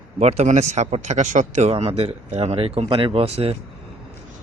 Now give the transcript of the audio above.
বর্তমানে সাপোর্ট থাকা সত্ত্বেও আমার এই কোম্পানির বসে।